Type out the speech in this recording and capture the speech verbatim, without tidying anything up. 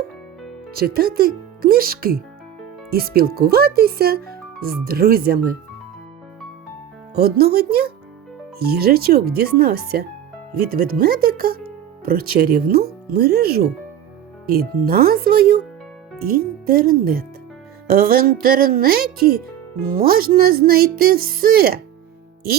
Читати книжки і спілкуватися з друзями. Одного дня їжачок дізнався від ведмедика про чарівну мережу під назвою Інтернет. В інтернеті можна знайти все. І